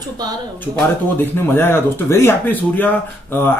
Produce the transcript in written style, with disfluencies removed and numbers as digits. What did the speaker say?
छुपा रहे तो वो देखने मजा आएगा दोस्तों। Very happy Suriya.